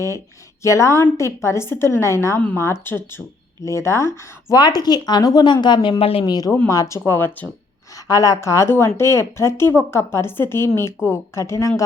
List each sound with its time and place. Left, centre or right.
0.6 s a woman's voice: left
4.5 s a woman's voice: left
6.7 s a woman's voice: left
8.0 s a woman's voice: left